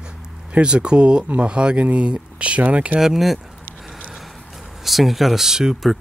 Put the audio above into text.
Here's a cool mahogany china cabinet. This thing's got a super